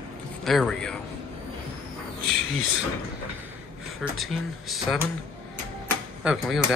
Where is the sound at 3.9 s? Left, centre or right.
Centre.